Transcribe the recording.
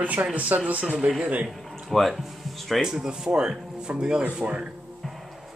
Were trying to send us in the beginning. What? Straight? To the fort from the other fort.